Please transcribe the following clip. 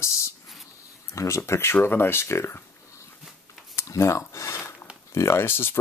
Here's a picture of an ice skater. Now, the ice is